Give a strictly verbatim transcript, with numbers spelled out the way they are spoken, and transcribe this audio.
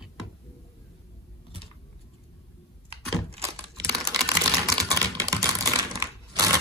(no speech)